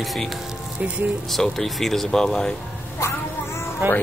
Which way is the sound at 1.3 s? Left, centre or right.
Centre.